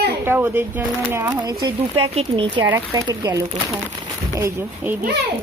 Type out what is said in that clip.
এটা ওদের জন্য নেওয়া হয়েছে, দু প্যাকেট নিয়েছি, আর এক প্যাকেট গেল কোথায়? এই যে এই বিস্কুট।